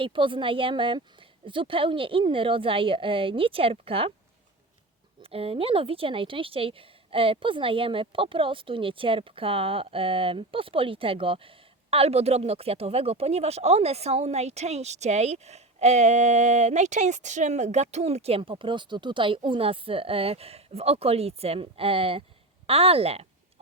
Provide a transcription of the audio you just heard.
Poznajemy zupełnie inny rodzaj niecierpka. Mianowicie najczęściej poznajemy po prostu niecierpka pospolitego albo drobnokwiatowego, ponieważ one są najczęstszym gatunkiem po prostu tutaj u nas w okolicy. Ale